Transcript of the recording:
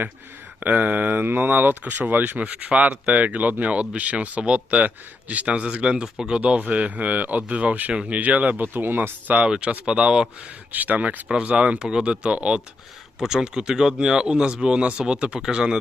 No na lot koszowaliśmy w czwartek, lot miał odbyć się w sobotę, gdzieś tam ze względów pogodowych odbywał się w niedzielę, bo tu u nas cały czas padało. Gdzieś tam jak sprawdzałem pogodę, to od początku tygodnia u nas było na sobotę pokazane.